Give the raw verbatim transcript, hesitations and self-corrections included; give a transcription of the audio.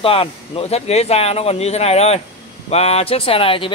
Toàn, nội thất ghế da nó còn như thế này đây. Và chiếc xe này thì